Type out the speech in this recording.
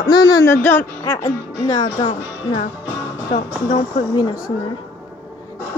No, no, no, don't, no, don't, no, don't put Venus in there.